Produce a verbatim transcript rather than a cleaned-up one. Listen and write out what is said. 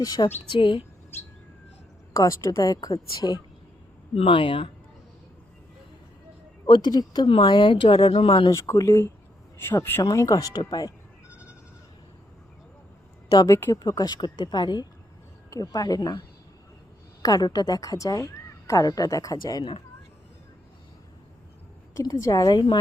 সবচেয়ে কষ্টদায়ক হচ্ছে মায়া। অতিরিক্ত মায়ায় জড়ানো মানুষগুলি সবসময় কষ্ট পায়। তবে কেউ প্রকাশ করতে পারে, কেউ পারে না। কারোটা দেখা যায়, কারোটা দেখা যায় না। কিন্তু যারাই।